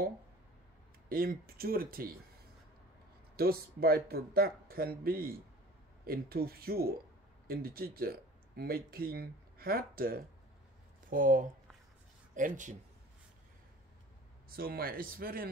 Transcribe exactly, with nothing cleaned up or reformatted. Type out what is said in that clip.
Impurity. Those byproduct can be into fuel in the future, making harder for engine. So my experience.